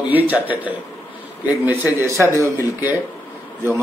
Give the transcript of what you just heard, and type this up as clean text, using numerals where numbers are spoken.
ये चाहते थे कि एक मैसेज ऐसा दे मिलके जो।